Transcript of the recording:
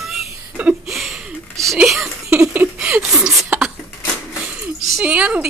Shandy, stop. Shandy.